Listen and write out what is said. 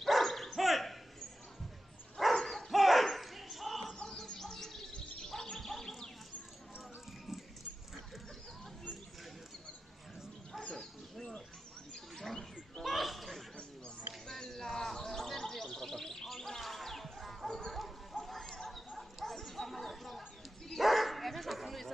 Bella Sergio, ona za mało obrony. Ja wiem, że trenuje.